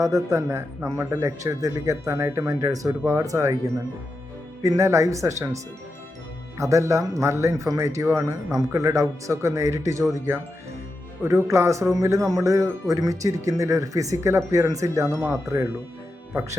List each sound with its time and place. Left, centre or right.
0.0 s speech: right
4.6 s speech: right
6.6 s speech: right